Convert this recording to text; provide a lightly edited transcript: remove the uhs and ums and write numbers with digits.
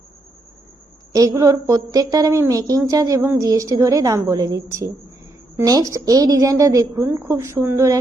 এগুলোর প্রত্যেকটার আমি মেকিং চার্জ এবং জিএসটি ধরে দাম বলে দিচ্ছি। নেক্সট এই ডিজাইনটা দেখুন, খুব সুন্দর।